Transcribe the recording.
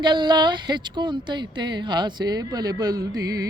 ಎಲ್ಲ ಹೆಚ್ಕೊಂತೈತೆ ಆಸೆ ಬಲೆ ಬಲ್ದಿ.